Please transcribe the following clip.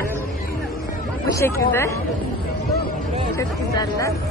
Bu şekilde. Çok güzeller.